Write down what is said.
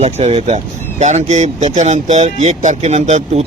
लक्षात घ्यायचा, कारण की त्याच्यानंतर 1 तारखेनंतर.